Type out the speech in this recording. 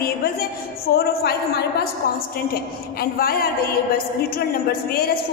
Variables हैं, 4 और 5 हमारे पास कांस्टेंट है, and y are variables literal numbers, whereas।